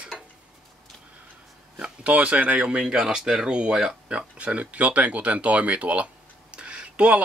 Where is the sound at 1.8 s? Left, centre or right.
Right.